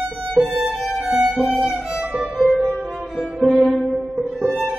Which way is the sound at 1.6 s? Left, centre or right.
Centre.